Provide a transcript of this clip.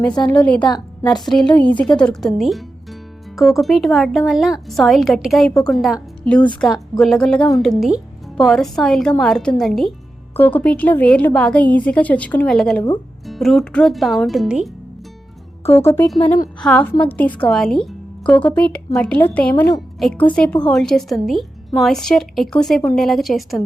అమెజాన్లో లేదా నర్సరీలో ఈజీగా దొరుకుతుంది. కోకోపీట్ వాడడం వల్ల సాయిల్ గట్టిగా అయిపోకుండా లూజ్గా గుల్లగుల్లగా ఉంటుంది. పోరస్ సాయిల్గా మారుతుందండి. కోకోపీట్లో వేర్లు బాగా ఈజీగా చొచ్చుకుని వెళ్ళగలవు. రూట్ గ్రోత్ బాగుంటుంది. కోకోపీట్ మనం హాఫ్ మగ్ తీసుకోవాలి. కోకోపీట్ మట్టిలో తేమను ఎక్కువసేపు హోల్డ్ చేస్తుంది. మాయిశ్చర్ ఎక్కువసేపు ఉండేలాగా చేస్తుంది.